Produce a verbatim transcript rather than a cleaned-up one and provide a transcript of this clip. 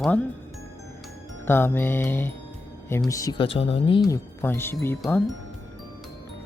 번, 그 다음에 엠씨가 전원이 육 번, 십이 번.